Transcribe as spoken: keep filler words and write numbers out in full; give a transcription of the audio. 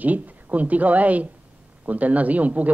Git, con ti cavei, con tel nasì un po' che.